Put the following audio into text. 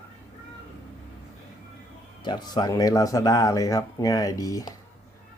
จัดสั่งใน Lazada เลยครับ ง่ายดี